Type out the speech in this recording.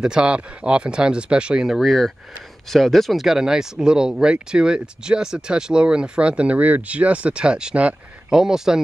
The top, oftentimes, especially in the rear. So this one's got a nice little rake to it. It's just a touch lower in the front than the rear, just a touch, not almost.